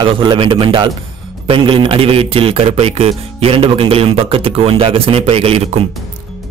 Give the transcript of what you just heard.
சொல்ல வேண்டுமென்றால் பெண்களின் அடிவயிற்றில் கருப்பைக்கு இரண்டு பக்கங்களிலும் பக்கத்துக்கு ஒன்றாக சினைப்பைகள் இருக்கும்.